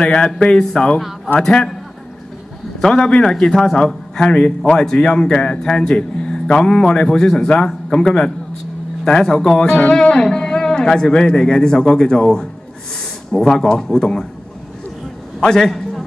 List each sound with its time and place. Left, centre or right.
0.0 s a man's voice: left
2.8 s a man's voice: left
15.4 s a man's voice: centre